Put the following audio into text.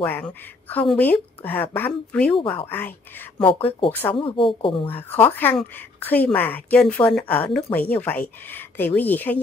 Quạng, không biết bám víu vào ai. Một cái cuộc sống vô cùng khó khăn khi mà chênh vênh ở nước Mỹ như vậy. Thì quý vị khán